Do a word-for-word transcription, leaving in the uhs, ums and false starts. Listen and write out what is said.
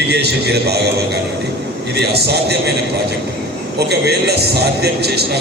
Irrigation మీద బాగా అవగాహన ఉంది. ఇది అసాధ్యమైన ప్రాజెక్ట్. ఒకవేళ సాధ్యం చేసినా.